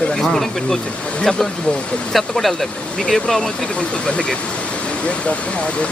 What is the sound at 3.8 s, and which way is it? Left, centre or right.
Speech, left.